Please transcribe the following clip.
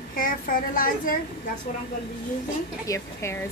Hair fertilizer. That's what I'm going to be using. Your hair is